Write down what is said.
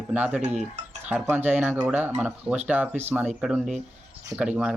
నాతోటి సర్పంచ్ అయినాక కూడా మన పోస్ట్ ఆఫీస్ మన ఇక్కడ ఉండి ఇక్కడికి మన.